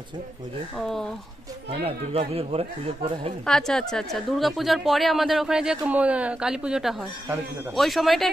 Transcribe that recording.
ও হয় না দুর্গা পুজোর পরে হয়। আচ্ছা আচ্ছা আচ্ছা, দুর্গা পূজার পরে আমাদের ওখানে যে কালী পুজোটা হয় ওই সময়টা।